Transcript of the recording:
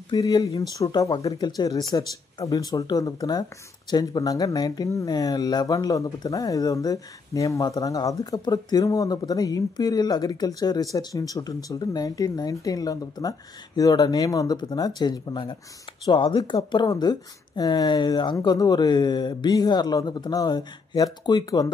Imperial Institute of Agriculture Research அப்படின்னு சொல்லிட்டு வந்து பார்த்தீங்கன்னா சேஞ்ச் பண்ணாங்க. 1911இல் வந்து பார்த்தீங்கன்னா இதை வந்து நேம் மாற்றுறாங்க. அதுக்கப்புறம் திரும்ப வந்து பார்த்தீங்கன்னா imperial agriculture research இன்ஸ்டியூட்னு சொல்லிட்டு 1919இல் வந்து பார்த்தீங்கன்னா இதோட நேமை வந்து பார்த்தீங்கன்னா சேஞ்ச் பண்ணாங்க. ஸோ அதுக்கப்புறம் வந்து அங்கே வந்து ஒரு பீகாரில் வந்து பார்த்தீங்கன்னா எர்த்குயிக் வந்து.